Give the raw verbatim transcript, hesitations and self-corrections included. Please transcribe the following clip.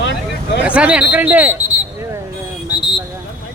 Prasad వెనకరండి.